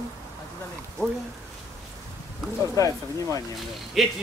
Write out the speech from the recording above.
Наслаждается вниманием, да.